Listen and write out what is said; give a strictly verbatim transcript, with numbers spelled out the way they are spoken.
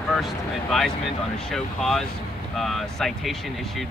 First advisement on a show cause uh, citation issued.